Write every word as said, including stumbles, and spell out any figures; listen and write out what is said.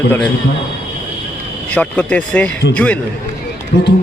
দলের। শট করতে এসছে জুয়েল। প্রথম।